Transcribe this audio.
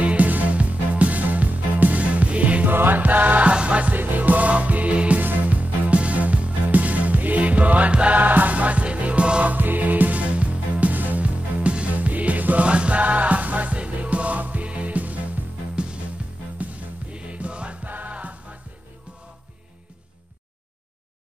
I go antap, masin i wokim. I go antap, masin i wokim. I go antap, masin i wokim. I go antap, masin i wokim.